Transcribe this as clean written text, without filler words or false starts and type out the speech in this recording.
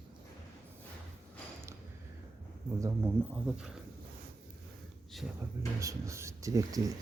Burada mumu alıp şey yapabiliyorsunuz. Direkt.